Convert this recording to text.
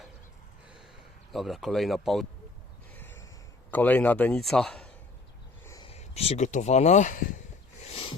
Dobra, kolejna pauza. Kolejna denica przygotowana.